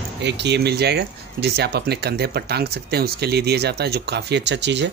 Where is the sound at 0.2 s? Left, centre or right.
Right.